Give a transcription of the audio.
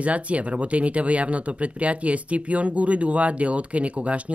Вработените во јавното претпријатие Стипион го уредуваат делот кај некогашниот